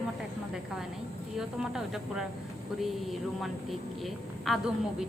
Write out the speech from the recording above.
এখনো দেখা হয় নাই। প্রিয়তমাটা ওইটা পুরোপুরি রোমান্টিক ইয়ে। আদম মুভি।